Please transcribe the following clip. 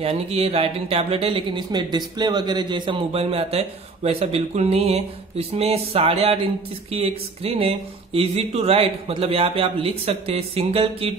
यानी कि ये राइटिंग टैबलेट है, लेकिन इसमें डिस्प्ले वगैरह जैसा मोबाइल में आता है वैसा बिल्कुल नहीं है। तो इसमें 8.5 इंच की एक स्क्रीन है, easy to right, मतलब यहाँ पे आप लिख सकते हैं। सिंगल की।